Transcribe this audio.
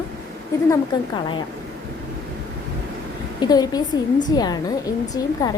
ഇത് നമുക്ക് കളയാം. ഇതൊരു പീസ് ഇഞ്ചിയാണ്. ഇഞ്ചിയും.